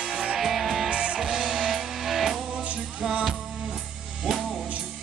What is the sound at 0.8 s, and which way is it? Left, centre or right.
Music, right.